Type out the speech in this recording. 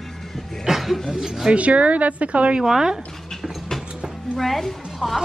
Yeah, that's nice. Are you sure that's the color you want? Red, pop.